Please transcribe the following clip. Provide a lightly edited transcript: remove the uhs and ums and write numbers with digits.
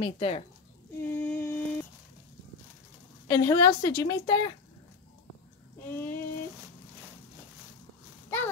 Meet there? And who else did you meet there? That